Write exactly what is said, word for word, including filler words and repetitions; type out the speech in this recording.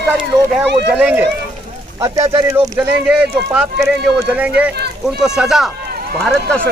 अत्याचारी लोग हैं वो जलेंगे, अत्याचारी लोग जलेंगे, जो पाप करेंगे वो जलेंगे, उनको सजा भारत का।